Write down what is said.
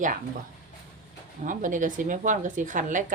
ยามบ่ อ๋อ บัดนี้ก็สิแม่พรก็สิคั่นราย